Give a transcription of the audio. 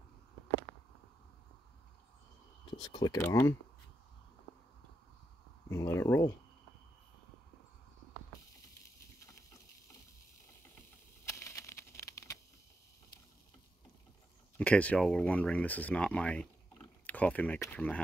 Just click it on and let it roll. In case y'all were wondering, this is not my coffee maker from the house.